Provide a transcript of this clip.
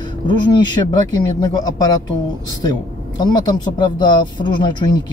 Różni się brakiem jednego aparatu z tyłu. On ma tam co prawda różne czujniki.